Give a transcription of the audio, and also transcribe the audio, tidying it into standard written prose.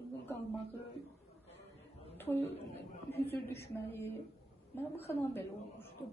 Qalmağı, toy hüzür düşməyi, mənim bu xanam belə olmuşdu.